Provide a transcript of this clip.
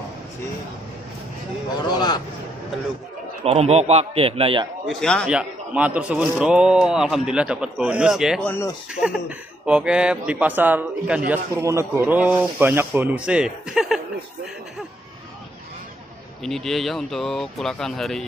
Si. Loro lah. Telu. Loro mbok Pak nggih. Lah ya. Wis ya. Ya, matur suwun, Bro. Alhamdulillah dapat bonus nggih. Bonus, bonus. Oke, di pasar ikan hias Purwonegoro banyak bonusnya. Ini dia ya untuk kulakan hari.